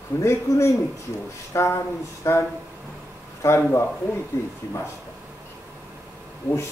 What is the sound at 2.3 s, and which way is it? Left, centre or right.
Speech, left.